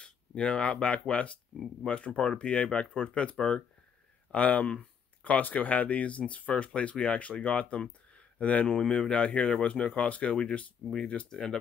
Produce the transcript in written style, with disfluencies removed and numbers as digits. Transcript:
You know, out back west, western part of PA, back towards Pittsburgh. Costco had these, and it's the first place we actually got them. And then when we moved out here, there was no Costco. We just ended up